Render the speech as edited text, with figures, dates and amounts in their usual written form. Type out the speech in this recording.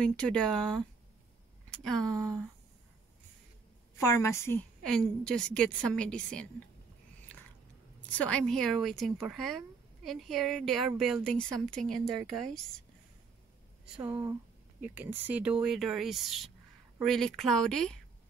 To the pharmacy and just get some medicine. So I'm here waiting for him. And here they are building something in there, guys. So you can see the weather is really cloudy.